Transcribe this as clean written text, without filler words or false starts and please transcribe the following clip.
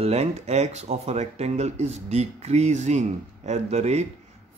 Length x of a rectangle is decreasing at the rate